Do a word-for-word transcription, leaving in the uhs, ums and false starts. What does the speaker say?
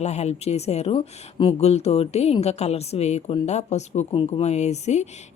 Help చేశారు ముగ్గులతోటి. ఇంకా colours వేయకుండా పసుపు కుంకుమ వేసి.